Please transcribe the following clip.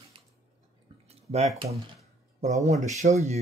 Back one. But I wanted to show you.